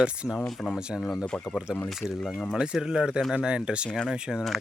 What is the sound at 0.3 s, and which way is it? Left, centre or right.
Speech, centre.